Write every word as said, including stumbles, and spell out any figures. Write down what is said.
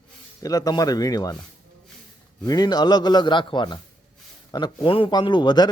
એટલે તમારે વીણવાના, વીણીને અલગ અલગ રાખવાના અને કોનું પાંદડું વધારે.